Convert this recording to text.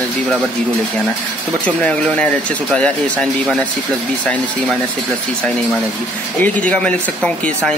B बराबर 0 लेके आना है। तो बच्चों हमने अगले ने LHS उठाया, a sine B minus C plus b sine C minus A plus c sine A minus B। A की जगह मैं लिख सकता हूँ के साइन।